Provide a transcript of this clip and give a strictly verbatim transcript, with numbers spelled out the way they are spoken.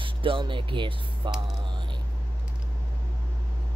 Stomach is fine.